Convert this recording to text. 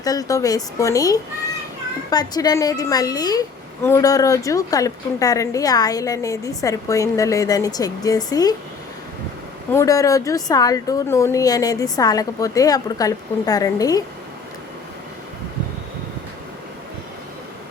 కొలతలతో వేసుకొని పచ్చడి అనేది మళ్ళీ మూడో రోజు కలుపుకుంటారండి. ఆయిల్ అనేది సరిపోయిందో లేదని చెక్ చేసి మూడో రోజు సాల్టు నూనె అనేది సాలకపోతే అప్పుడు కలుపుకుంటారండి.